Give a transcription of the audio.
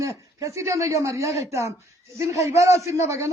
President অইয়া মারিয়া খাইতাম, যেদিন খাইবার আছিল না বাগান।